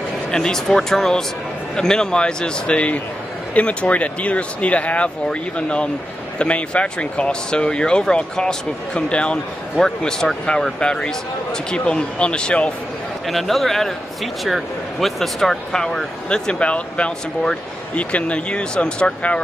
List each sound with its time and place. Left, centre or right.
0.3 s speech: centre
13.3 s speech: centre